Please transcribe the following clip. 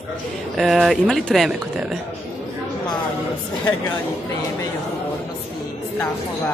Ima li treme kod tebe? Ma, ima svega, i treme, i odgovornosti, i strahova.